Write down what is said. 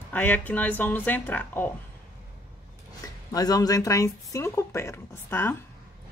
Aí, aqui nós vamos entrar, ó. Nós vamos entrar em 5 pérolas, tá?